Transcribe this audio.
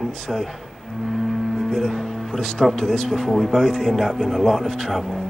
So we better put a stop to this before we both end up in a lot of trouble.